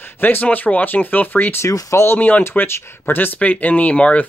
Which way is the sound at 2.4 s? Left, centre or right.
Left.